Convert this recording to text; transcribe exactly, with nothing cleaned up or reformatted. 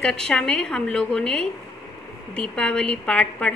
कक्षा में हम लोगों ने दीपावली पाठ पढ़ा।